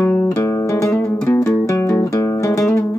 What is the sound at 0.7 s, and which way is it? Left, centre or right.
Music, left.